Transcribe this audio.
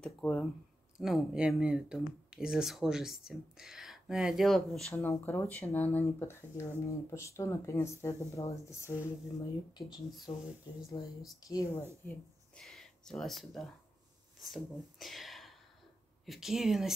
Такое, ну, я имею в виду из-за схожести. Но я одела, потому что она укорочена, она не подходила мне ни под что. Наконец-то я добралась до своей любимой юбки джинсовой, привезла ее из Киева и взяла сюда с собой. И в Киеве.